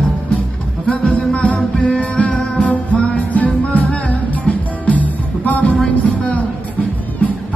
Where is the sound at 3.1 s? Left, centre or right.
Left.